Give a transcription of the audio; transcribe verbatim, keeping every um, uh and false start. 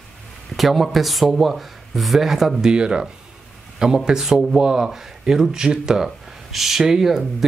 Que é uma pessoa verdadeira, é uma pessoa erudita, cheia de